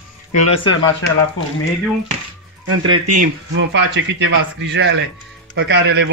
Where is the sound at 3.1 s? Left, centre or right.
Right.